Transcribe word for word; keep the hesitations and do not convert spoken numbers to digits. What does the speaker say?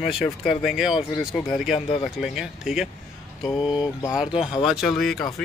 में शिफ्ट कर देंगे और फिर इसको घर के अंदर रख लेंगे, ठीक है। तो बाहर तो हवा चल रही है काफ़ी।